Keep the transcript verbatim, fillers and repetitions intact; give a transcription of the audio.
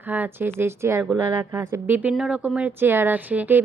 আছে, যে চেয়ারগুলো রাখা আছে, বিভিন্ন রকমের চেয়ার আছে।